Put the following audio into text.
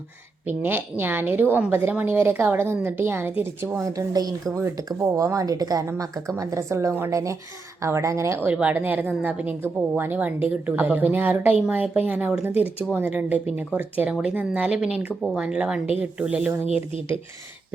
പിന്നെ ഞാനൊരു 9:30 മണി വരെയൊക്കെ അവിടെ നിന്നിട്ട് ഞാൻ തിരിച്ച് പോന്നിട്ടുണ്ട് എനിക്ക് വീട്ടിലേക്ക് പോകാൻ വേണ്ടിയിട്ട്. കാരണം മക്കൾക്ക് മദ്രസ ഉള്ളത് കൊണ്ട് തന്നെ അവിടെ അങ്ങനെ ഒരുപാട് നേരം നിന്നാൽ പിന്നെ എനിക്ക് പോകാൻ വണ്ടി കിട്ടൂലല്ലോ. അപ്പോൾ പിന്നെ ആ ഒരു ടൈമായപ്പോൾ ഞാൻ അവിടുന്ന് തിരിച്ച് പോന്നിട്ടുണ്ട്. പിന്നെ കുറച്ച് നേരം കൂടി നിന്നാൽ പിന്നെ എനിക്ക് പോകാനുള്ള വണ്ടി കിട്ടൂലല്ലോ എന്ന് കരുതിയിട്ട്.